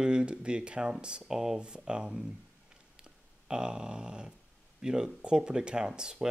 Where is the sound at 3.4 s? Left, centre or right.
Centre.